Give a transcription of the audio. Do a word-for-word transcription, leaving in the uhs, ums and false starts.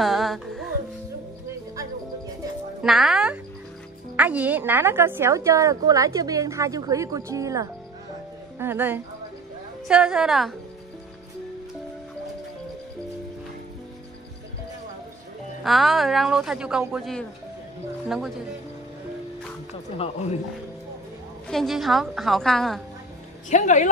拿，阿姨拿那个小车过来这边，他就可以过去了。嗯，对，车车的。啊，然后他就搞过去了，能过去。天气好好看啊！钱给了。